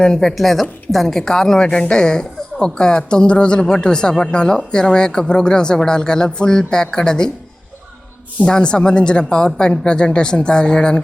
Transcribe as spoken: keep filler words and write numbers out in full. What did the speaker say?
నేను పెట్టలేదు. దానికి కారణం ఏంటంటే, ఒక తొమ్మిది రోజుల పాటు విశాఖపట్నంలో ఇరవై ఒక్క ప్రోగ్రామ్స్ ఇవ్వడానికి వెళ్ళాలి. ఫుల్ ప్యాక్డ్ అది. దానికి సంబంధించిన power point presentation తయారు చేయడానికి.